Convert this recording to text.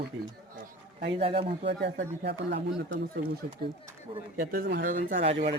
होते. काही जागा महत्वाच्या असतात जिथे आपण लांबून नतमस्तक होऊ शकतो. त्यातच महाराजांचा राजवाडा.